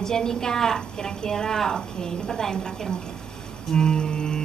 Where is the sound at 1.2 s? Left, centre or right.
Centre.